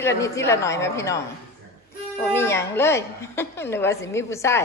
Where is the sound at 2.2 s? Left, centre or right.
Centre.